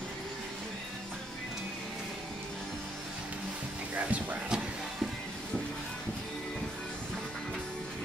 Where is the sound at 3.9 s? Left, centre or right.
Centre.